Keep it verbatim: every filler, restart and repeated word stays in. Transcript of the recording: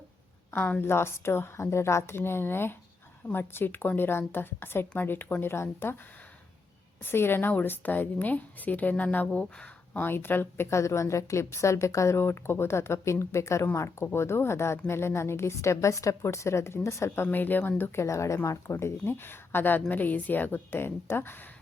Last ಅಂದರೆ ರಾತ್ರಿನೇ ಮಡ್ಚಿ ಇಟ್ಕೊಂಡಿರೋ ಅಂಥ, ಸೆಟ್ ಮಾಡಿ ಇಟ್ಕೊಂಡಿರೋ ಅಂಥ ಸೀರೆನ ಉಡಿಸ್ತಾ ಇದ್ದೀನಿ. ಸೀರೆನ ನಾವು ಇದ್ರಲ್ಲಿ ಬೇಕಾದರೂ, ಅಂದರೆ ಕ್ಲಿಪ್ಸಲ್ಲಿ ಬೇಕಾದರೂ ಉಟ್ಕೋಬೋದು ಅಥವಾ ಪಿನ್ ಬೇಕಾದ್ರೂ ಮಾಡ್ಕೋಬೋದು. ಅದಾದಮೇಲೆ ನಾನಿಲ್ಲಿ step by step ಉಡ್ಸಿರೋದ್ರಿಂದ ಸ್ವಲ್ಪ ಮೇಲೆ ಒಂದು ಕೆಳಗಡೆ ಮಾಡ್ಕೊಂಡಿದ್ದೀನಿ. ಅದಾದಮೇಲೆ ಈಸಿ ಆಗುತ್ತೆ ಅಂತ.